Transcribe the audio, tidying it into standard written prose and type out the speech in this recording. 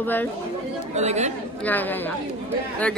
Are they good? Yeah. They're good.